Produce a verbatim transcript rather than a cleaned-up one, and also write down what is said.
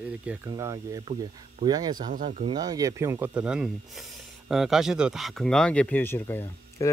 이렇게 건강하게 예쁘게 부양해서 항상 건강하게 피운 꽃들은 어, 가시도 다 건강하게 피우실 거예요.